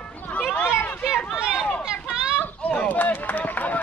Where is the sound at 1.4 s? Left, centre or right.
Centre.